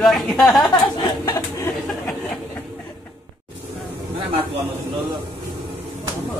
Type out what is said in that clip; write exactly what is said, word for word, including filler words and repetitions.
Mana matuan mo dulu.